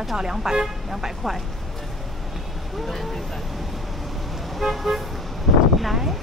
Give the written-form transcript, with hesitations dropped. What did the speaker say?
套200块。来。